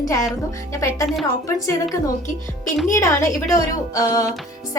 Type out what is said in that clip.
ആയിരുന്നു. ഞാൻ പെട്ടെന്ന് ഞാൻ ഓപ്പൺ ചെയ്തൊക്കെ നോക്കി. പിന്നീടാണ് ഇവിടെ ഒരു